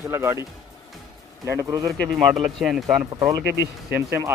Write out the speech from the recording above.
गाड़ी land cruiser के भी मॉडल अच्छे हैं, निसान पेट्रोल के भी सेम सेम।